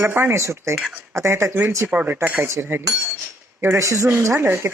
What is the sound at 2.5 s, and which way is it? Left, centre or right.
Speech, right.